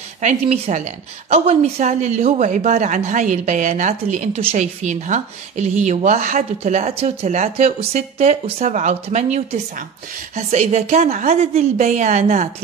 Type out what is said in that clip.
عندي مثالين. أول مثال اللي هو عبارة عن هاي البيانات اللي أنتم شايفينها، اللي هي 1 و3 و3 و6 و7 و8 و9. هسا إذا كان عدد البيانات.